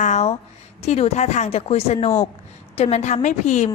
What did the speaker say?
ว ที่ดูท่าทางจะคุยสนุก จนมันทำให้พิม